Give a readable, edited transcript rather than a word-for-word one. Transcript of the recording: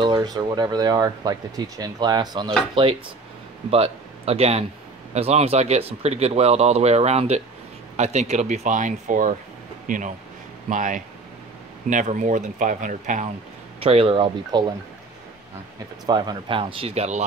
Or whatever they are, like they teach you in class on those plates. But again, as long as I get some pretty good weld all the way around it, I think it'll be fine for, you know, my never more than 500 pound trailer I'll be pulling. If it's 500 pounds, she's got a lot.